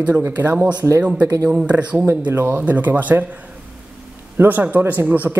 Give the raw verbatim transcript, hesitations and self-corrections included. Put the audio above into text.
Que queramos, leer un pequeño un resumen de lo, de lo que va a ser, los actores, incluso qué.